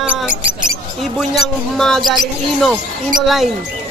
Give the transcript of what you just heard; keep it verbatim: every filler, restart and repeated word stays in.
Ibon niyang mga galing Ino, Ino line.